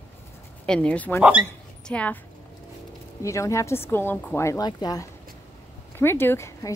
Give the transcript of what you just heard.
And there's one from Taff. You don't have to school him quite like that. Come here, Duke.